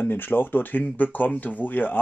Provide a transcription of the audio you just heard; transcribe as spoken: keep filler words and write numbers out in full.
Den Schlauch dorthin bekommt, wo ihr